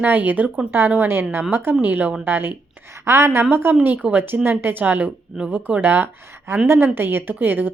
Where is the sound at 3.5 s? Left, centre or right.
Right.